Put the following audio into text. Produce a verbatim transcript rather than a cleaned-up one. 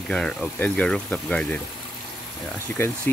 Edgar of Edgar Rooftop Garden. As you can see,